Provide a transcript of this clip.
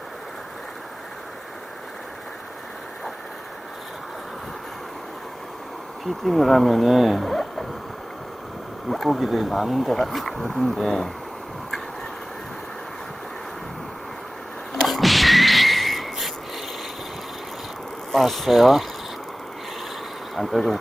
피딩을 하면은 물고기들이 많은 데가 여긴데, 왔어요. 안 떨고.